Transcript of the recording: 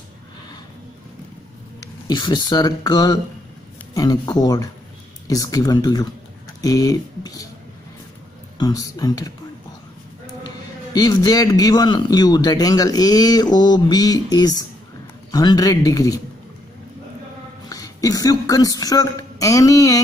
If a circle and a chord is given to you, A, B, on center point O. If that given you that angle AOB is 100 degree, if you construct any